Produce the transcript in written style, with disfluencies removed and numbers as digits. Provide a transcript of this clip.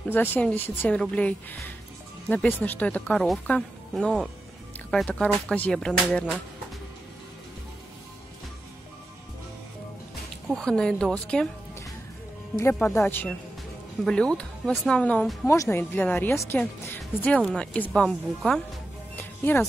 За 77 рублей. Написано, что это коровка, но какая-то коровка-зебра, наверное. Кухонные доски для подачи блюд в основном, можно и для нарезки. Сделано из бамбука и